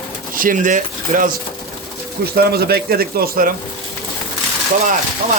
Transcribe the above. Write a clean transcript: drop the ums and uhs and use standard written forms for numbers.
Şimdi biraz kuşlarımızı bekledik dostlarım. Come on, come on.